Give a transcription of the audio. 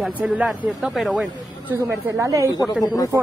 Al celular, ¿cierto? Pero bueno, si su merced la ley por tener uniforme.